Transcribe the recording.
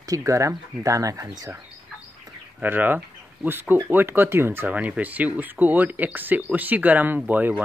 ग्राम दाना खान्छ र उसको वेट कति हुन्छ भनेपछि उसको वेट 180 ग्राम भयो।